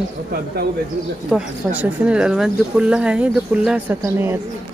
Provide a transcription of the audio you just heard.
تحفة. شايفين الألوان دي كلها اهي، دي كلها ستانات.